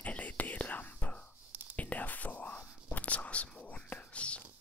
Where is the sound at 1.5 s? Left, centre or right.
Right.